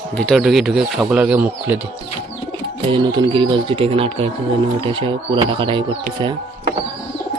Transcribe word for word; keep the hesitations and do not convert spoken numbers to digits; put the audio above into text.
ভিতরে ঢুকে ঢুকে সবগুলোকে মুখ খুলে দিই। তাই নতুন গিরিবাজ দুটো এখানে আটকা রাখছে, ওটা এসে পুরো টাকাটাই করতেছে।